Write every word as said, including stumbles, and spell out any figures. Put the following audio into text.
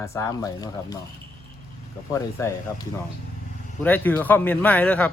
สามใบเนาะครับเนาะ ก็พอได้ใส่ครับพี่น้อง ผู้ใดถือก็คอมเมนต์มาให้เลยครับ